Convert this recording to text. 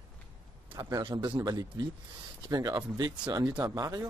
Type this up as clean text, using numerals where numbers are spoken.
Hab mir auch schon ein bisschen überlegt, wie. Ich bin gerade auf dem Weg zu Anita und Mario.